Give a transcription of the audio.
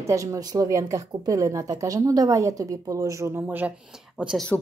Теж ми в Слов'янках купили, Ната каже: "Ну давай я тобі положу, ну може оце суп".